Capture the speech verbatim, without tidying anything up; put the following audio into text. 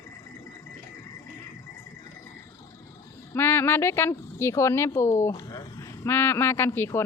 มามาด้วยกันกี่คนเนี่ยปู่ มามากันกี่คน?